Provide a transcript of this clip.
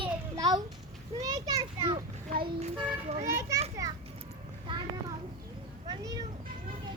Love. నువ్వే class రా? నువ్వే క్లాస్ రా?